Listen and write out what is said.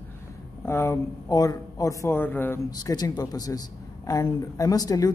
or for sketching purposes. And I must tell you